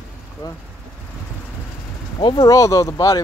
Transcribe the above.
Okay. Overall, though, the body